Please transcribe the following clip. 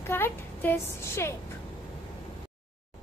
Cut this shape.